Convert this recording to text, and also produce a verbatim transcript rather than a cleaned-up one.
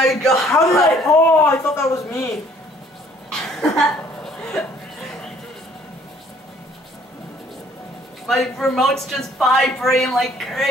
My god. How did I? Oh, I thought that was me. My remote's just vibrating like crazy.